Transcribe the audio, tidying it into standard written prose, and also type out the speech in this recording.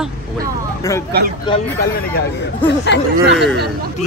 कल मैंने क्या किया?